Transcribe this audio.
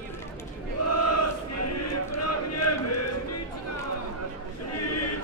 Łaski pragniemy.